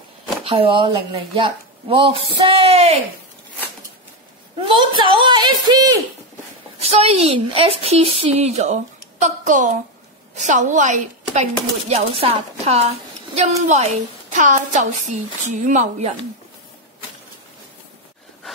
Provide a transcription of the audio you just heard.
係喎，001獲勝，唔好走啊 ST！雖然 ST 輸咗，不過守衛並沒有殺他，因為他就是主謀人。